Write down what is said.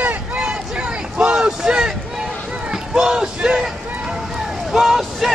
Grand jury! Bullshit! Bullshit! Bullshit!